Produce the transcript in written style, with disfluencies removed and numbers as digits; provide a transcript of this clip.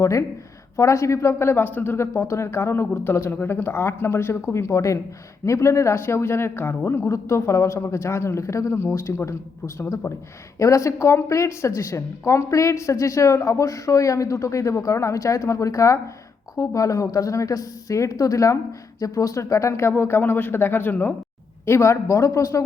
Important. ফরাসি বিপ্লবকালে Bastille দুর্গের পতনের কারণ ও গুরুত্ব আলোচনা করে, এটা কিন্তু 8 নম্বর হিসেবে খুব ইম্পর্টেন্ট। নেপোলিয়নের রাশিয়া অভিযানের কারণ, গুরুত্ব, ফলাফল সম্পর্কে যা জানো লিখে, এটাও কিন্তু মোস্ট ইম্পর্টেন্ট প্রশ্নের মধ্যে পড়ে। এবার আসছে complete suggestion. Complete suggestion অবশ্যই আমি দুটোকেই দেবো, কারণ আমি চাই তোমার পরীক্ষা খুব ভালো হোক। তার জন্য আমি একটা সেট তো দিলাম যে প্রশ্নের প্যাটার্ন কেমন কেমন হবে সেটা দেখার জন্য। এবার বড় প্রশ্ন।